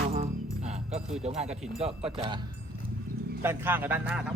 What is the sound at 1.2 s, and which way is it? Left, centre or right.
Speech, centre.